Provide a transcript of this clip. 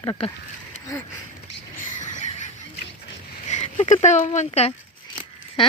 Raka. Nakatawa man ka. Ha?